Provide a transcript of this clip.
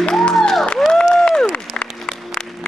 Woo!